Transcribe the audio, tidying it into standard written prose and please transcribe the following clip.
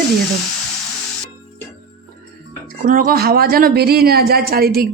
দিয়ে দেবো। কোনো রকম হাওয়া যেন বেরিয়ে না যায় চারিদিক।